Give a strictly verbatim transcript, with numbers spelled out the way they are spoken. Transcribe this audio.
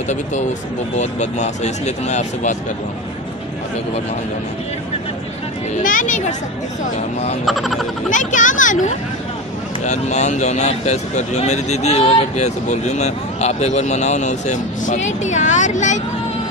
तभी तो उस वो बहुत बदमाश है, इसलिए तो मैं आपसे बात कर रहा हूँ। आप एक बार मान जाओ ना। मैं नहीं कर सकती, सॉरी। मान जाओ मेरे लिए। मैं क्या मानूं? यार मान जाओ ना, आप कैसे कर रही हो? मेरी दीदी वो करके ऐसे बोल रही हूँ मैं, आप एक बार मनाओ ना उसे। शिट यार, लाइक।